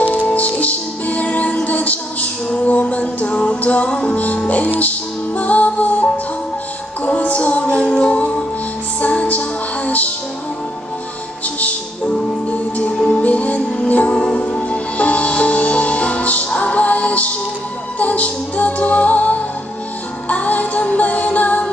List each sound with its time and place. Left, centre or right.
0.0 s music: left
4.7 s music: left
7.1 s music: left
12.4 s music: left
14.1 s music: centre
14.4 s music: left